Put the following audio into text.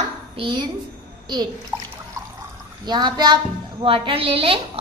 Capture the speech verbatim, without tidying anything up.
Pins it. यहाँ पे आप वाटर ले लें।